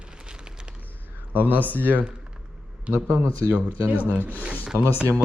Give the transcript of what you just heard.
А в нас є. Напевно, це йогурт, я не знаю. А в нас є.